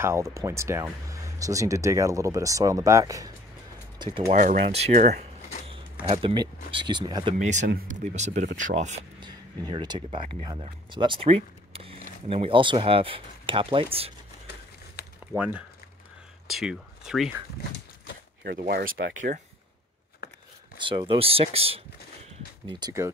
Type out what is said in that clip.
Towel that points down. So just need to dig out a little bit of soil in the back. Take the wire around here. I had the mason leave us a bit of a trough in here to take it back and behind there. So that's three. And then we also have cap lights. 1, 2, 3. Here are the wires back here. So those six need to go.